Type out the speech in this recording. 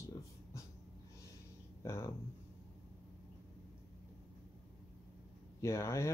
Yeah, I